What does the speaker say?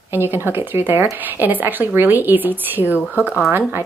And you can hook it through there. And it's actually really easy to hook on. I